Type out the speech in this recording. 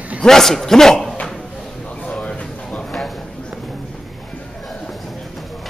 Aggressive, come on.